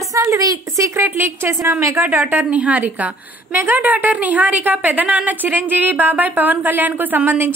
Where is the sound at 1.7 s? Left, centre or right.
Right.